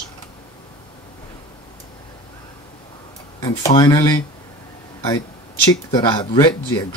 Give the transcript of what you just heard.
And finally, I check that I have read the